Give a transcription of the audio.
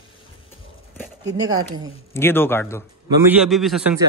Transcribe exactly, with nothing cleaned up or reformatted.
कितने काटने हैं? ये दो काट दो। मम्मी जी अभी भी सत्संग से।